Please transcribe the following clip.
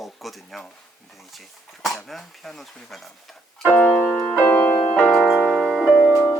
없거든요. 근데 이제 이렇게 하면 피아노 소리가 납니다.